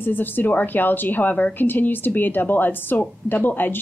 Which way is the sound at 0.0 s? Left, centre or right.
Left.